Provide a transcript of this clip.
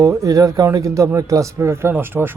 এটার কারণে কিন্তু আপনার ক্লাচ প্লেটটা নষ্ট হওয়ার।